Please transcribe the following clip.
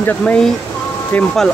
Jatmai Temple.